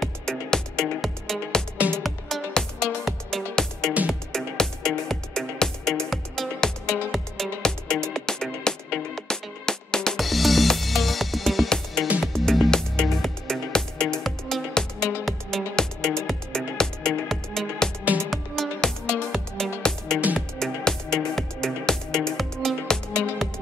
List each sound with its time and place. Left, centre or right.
0.0 s music: centre